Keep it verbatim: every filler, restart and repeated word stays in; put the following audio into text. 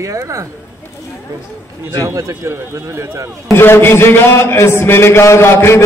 Enjoy कीजिएगा इस मेले का आज आखिरी।